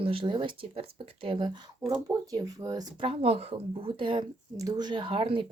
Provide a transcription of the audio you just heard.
Можливості, перспективи. У роботі, в справах буде дуже гарний.